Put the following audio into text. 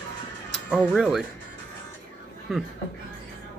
Oh, really? Hmm.